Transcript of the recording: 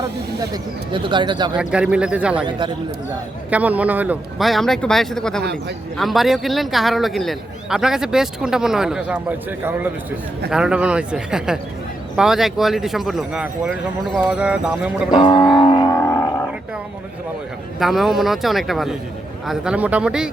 দুই তিনটা দেখি, যেহেতু গাড়িটা যাবে। এক গাড়ি মিলাতে যা লাগে। গাড়ি মিলাতে যাবে। কেমন মনে হলো ভাই? আমরা একটু ভাইয়ের সাথে কথা বলি। আমবাড়িও কিনলেন, কাহারোলও কিনলেন, আপনার কাছে বেস্ট কোনটা মনে হলো? কারোলা মনে হয়েছে। পাওয়া যায় কোয়ালিটি সম্পূর্ণ? না, কোয়ালিটি সম্পূর্ণ পাওয়া যায়, দামে মোটামুটি অনেকটা আমার মনে হচ্ছে ভালো এখানে। দামেও মনে হচ্ছে অনেকটা ভালো। আচ্ছা, তাহলে মোটামুটি।